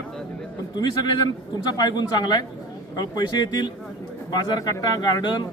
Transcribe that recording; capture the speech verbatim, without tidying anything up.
पण तुम्ही सगळेजण, तुमचा पायगुण चांगला आहे, त्यामुळे पैसे येतील. बाजारकट्टा, गार्डन.